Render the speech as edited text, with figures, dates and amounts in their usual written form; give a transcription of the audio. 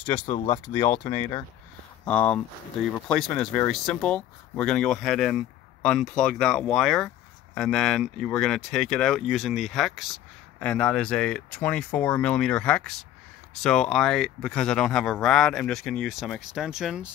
Just to the left of the alternator. The replacement is very simple. We're going to go ahead and unplug that wire, and then we're going to take it out using the hex, and that is a 24 millimeter hex. So because I don't have a rad, I'm just going to use some extensions.